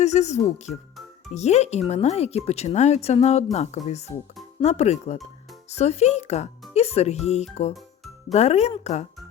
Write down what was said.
Зі звуків. Є імена, які починаються на однаковий звук. Наприклад, Софійка і Сергійко, Даринка.